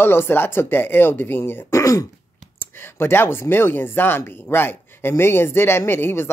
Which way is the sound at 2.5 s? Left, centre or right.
Left.